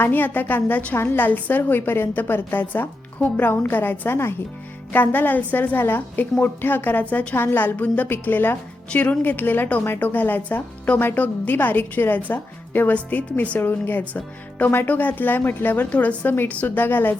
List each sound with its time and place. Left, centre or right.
0.0 s a woman's voice: left
7.3 s a woman's voice: left
13.6 s a woman's voice: left